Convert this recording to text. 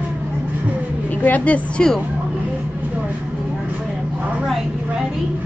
You grab this too. All right, you ready?